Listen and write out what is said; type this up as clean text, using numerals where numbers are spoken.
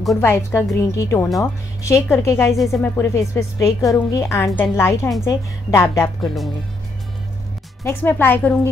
Good vibes का green tea toner. Shake करके guys इसे मैं पूरे फेस पे स्प्रे करूंगी and then light hand से डैब डैब कर लूँगी। नेक्स्ट मैं अप्लाई करूंगी।